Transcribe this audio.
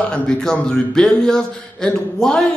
And becomes rebellious. And why?